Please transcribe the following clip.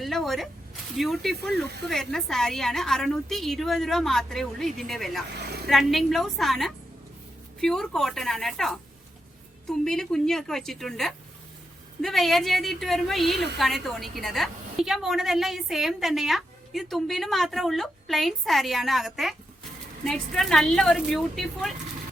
നല്ല ഒരു beautiful look വരുന്ന സാരിയാണ്. 620 രൂപ മാത്രമേ ഉള്ളൂ ഇതിന്റെ വില. റണ്ണിങ് ബ്ലൗസ് ആണ്. പ്യൂർ കോട്ടൺ ആണ് കേട്ടോ. തുമ്പിയിൽ കുഞ്ഞൊക്കെ വെച്ചിട്ടുണ്ട്. ഇത് വെയർ ചെയ്തിട്ട് വരുമ്പോൾ ഈ ലുക്കാണ് തോന്നിക്കുന്നത്. എനിക്കാൻ പോണതെല്ലാം ഈ സെയിം തന്നെയാ. ഇത് തുമ്പിയിൽ മാത്രമേ ഉള്ളൂ. പ്ലെയിൻ സാരിയാണ് അകത്തെ. നെക്സ്റ്റ് വൺ നല്ല ഒരു ബ്യൂട്ടിഫുൾ.